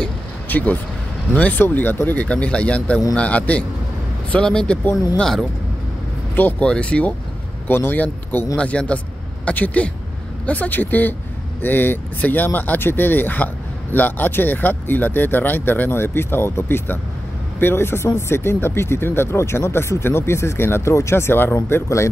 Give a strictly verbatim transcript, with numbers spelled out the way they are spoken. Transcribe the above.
Chicos, no es obligatorio que cambies la llanta en una A T. Solamente ponle un aro tosco agresivo con, un, con unas llantas H T. Las H T eh, se llama H T de la H de hat y la T de terrain, terreno de pista o autopista. Pero esas son setenta pistas y treinta trocha. No te asustes, no pienses que en la trocha se va a romper con la llanta.